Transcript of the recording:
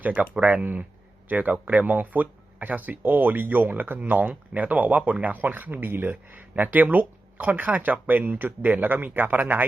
เจอกับแรน เจอกับเกรมองฟุตอาชาซิโอลียง แล้วก็น้องเนี่ยต้องบอกว่าผลงานค่อนข้างดีเลยนะเกมลุกค่อนข้างจะเป็นจุดเด่นแล้วก็มีการพัฒนา